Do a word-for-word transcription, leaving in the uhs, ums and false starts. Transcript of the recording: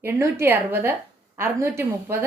എണ്ണൂറ്റി അറുപത് അറുന്നൂറ്റി മുപ്പത്.